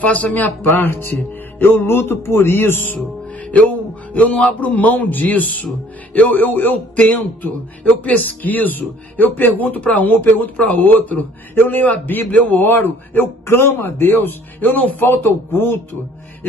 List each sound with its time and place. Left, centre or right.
0.0 s a man's voice: left
3.5 s a man's voice: left